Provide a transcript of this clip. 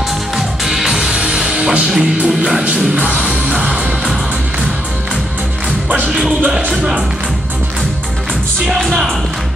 Пошли удачу нам, нам, нам. Пошли удачу нам. Всем нам.